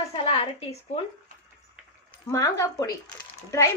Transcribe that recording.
மசாலா அரை டீஸ்பூன், மாங்காய் பொடி, ட்ரை.